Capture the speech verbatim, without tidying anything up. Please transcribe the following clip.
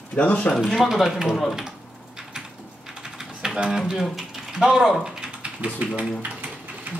Я на шаре. Не могу дать ему рор. До свидания. Убил. Дал рор. До свидания.